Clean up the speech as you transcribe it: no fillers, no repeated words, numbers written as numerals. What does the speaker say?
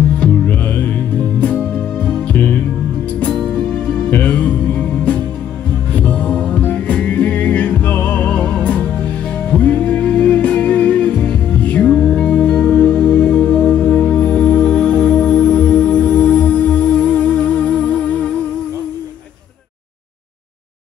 For I can't help falling in love with you.